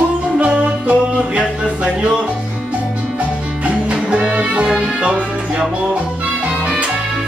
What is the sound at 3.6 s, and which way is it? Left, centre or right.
Music, right.